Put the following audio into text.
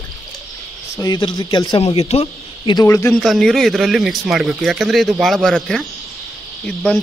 So ಇದ್ರದ್ದು ಕೆಲಸ ಮುಗೀತು. ಇದು ಉಳಿದಂಥ ನೀರು ಇದರಲ್ಲಿ ಮಿಕ್ಸ್ ಮಾಡಬೇಕು, ಯಾಕಂದರೆ ಇದು ಭಾಳ ಬರುತ್ತೆ. ಇದು ಬಂದು.